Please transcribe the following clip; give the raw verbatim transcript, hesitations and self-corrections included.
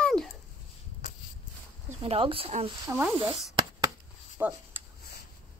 There's my dogs. Um, I'm wearing this, but.